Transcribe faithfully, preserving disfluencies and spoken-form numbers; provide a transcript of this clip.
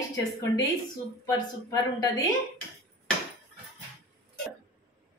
చేసుకోండి, super super ఉంటుంది.